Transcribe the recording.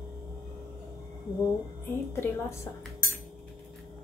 Vou entrelaçar.